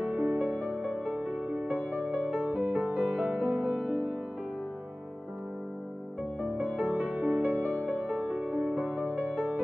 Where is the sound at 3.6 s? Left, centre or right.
Centre.